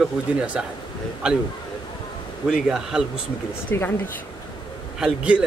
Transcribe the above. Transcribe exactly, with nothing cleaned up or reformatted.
Ku weydiinayaa saaxib Caliyow, weligaa hal gus ma gelisay? Gacan deji. Hal geel.